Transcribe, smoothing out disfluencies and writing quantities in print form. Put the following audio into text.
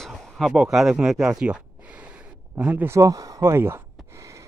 A bocada como é que tá aqui, ó. Tá vendo, pessoal? Olha aí, ó.